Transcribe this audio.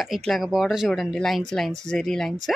ఇట్లాగా బార్డర్ చూడండి, lines lines, zari lines.